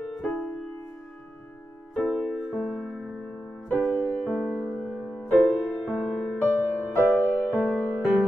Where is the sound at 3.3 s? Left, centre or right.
Left.